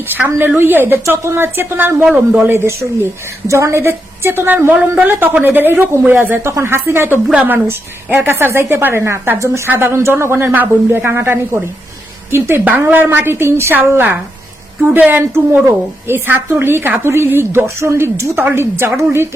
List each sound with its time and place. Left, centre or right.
0.1 s a woman's voice: right
1.0 s a woman's voice: right
3.4 s a woman's voice: right
6.4 s a woman's voice: right